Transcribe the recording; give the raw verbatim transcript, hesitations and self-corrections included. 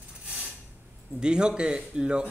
Dijo que lo